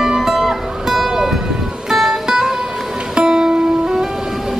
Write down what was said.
(no speech)